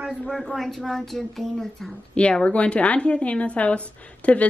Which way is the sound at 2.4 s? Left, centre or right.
Left.